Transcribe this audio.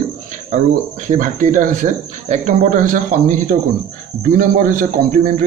আৰু সেই ভাগকেইটা হৈছে, 1 নম্বৰতে হৈছে সন্নিহিত কোণ, 2 নম্বৰত হৈছে কমপ্লিমেণ্টাৰী।